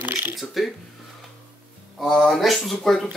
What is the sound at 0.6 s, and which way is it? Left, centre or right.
Speech, centre.